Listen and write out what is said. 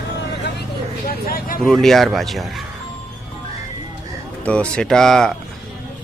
পুরুলিয়ার বাজার। তো সেটা।